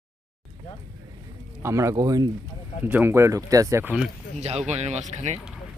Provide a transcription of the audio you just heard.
আমরা গহীন জঙ্গলে ঢুকতে আছি এখন, ঝাউবনের মাঝখানে।